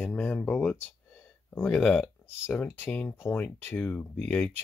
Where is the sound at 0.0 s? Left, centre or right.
Centre.